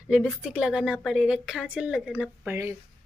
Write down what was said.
Lipstick लगाना पड़ेगा, काजल लगाना पड़ेगा।